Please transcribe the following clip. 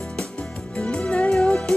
みんな陽気。